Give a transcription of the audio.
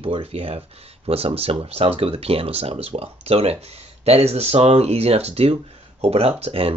If you want something similar. Sounds good with the piano sound as well. So anyway, that is the song. Easy enough to do. Hope it helped, and